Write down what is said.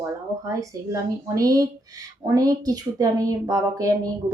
বলাও হয়। সেগুলো আমি অনেক অনেক কিছুতে আমি বাবাকে আমি।